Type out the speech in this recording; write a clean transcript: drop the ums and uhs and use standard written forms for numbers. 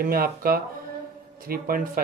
में आपका 3.5।